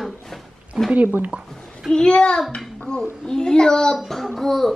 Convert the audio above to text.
Убери Боньку. Яблоко, яблоко.